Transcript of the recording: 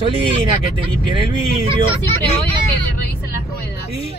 Gasolina, que te limpien el vidrio. Yo siempre voy a que le revisen las ruedas. Y